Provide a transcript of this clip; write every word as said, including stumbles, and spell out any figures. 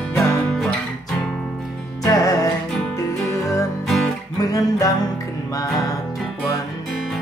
ญาณความเจ็บ แจ้งเตือนเหมือนดังขึ้นมาทุกวัน